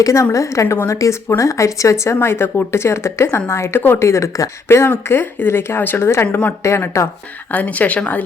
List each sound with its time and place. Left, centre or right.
0.0 s a woman's voice: left
7.5 s speech: left